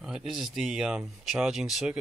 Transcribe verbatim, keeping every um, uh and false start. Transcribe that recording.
Alright, this is the um, charging circuit.